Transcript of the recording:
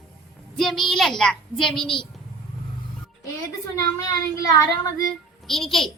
ജമീലല്ല, Gemini. ഏത് സുനാമിയാണെങ്കിലും ആരാണത്? എനിക്കേ.